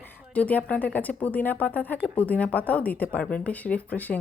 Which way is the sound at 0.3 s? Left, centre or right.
Left.